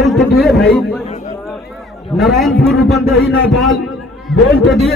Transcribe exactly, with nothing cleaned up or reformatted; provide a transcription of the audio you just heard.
तो दिए भाई, नारायणपुर रूपंदेही नेपाल बोल तो दिए।